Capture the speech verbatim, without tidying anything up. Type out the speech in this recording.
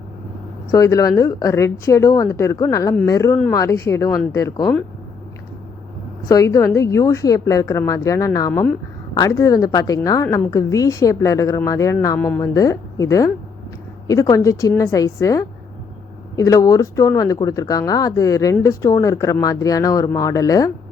So இதில் வந்து red ஷேடும் வந்துட்டு இருக்கும், நல்லா மெரூன் மாதிரி ஷேடும் வந்துட்டு இருக்கும். ஸோ இது வந்து யூ ஷேப்பில் இருக்கிற மாதிரியான நாமம். அடுத்தது வந்து பார்த்திங்கன்னா நமக்கு வி ஷேப்பில் இருக்கிற மாதிரியான நாமம் வந்து இது. இது கொஞ்சம் சின்ன சைஸு. இதில் ஒரு ஸ்டோன் வந்து கொடுத்துருக்காங்க. அது ரெண்டு ஸ்டோன் இருக்கிற மாதிரியான ஒரு மாடலு.